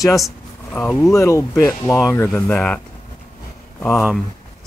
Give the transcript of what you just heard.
Just a little bit longer than that.